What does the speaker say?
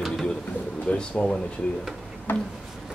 Video, very small one actually.